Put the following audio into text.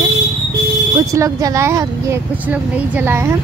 कुछ लोग जलाए हैं और ये कुछ लोग नहीं जलाए हैं।